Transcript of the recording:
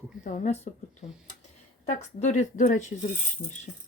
Да, м'ясо потім. Так, до речі, зручніше.